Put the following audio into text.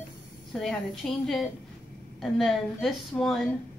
So they had to change it. And then this one.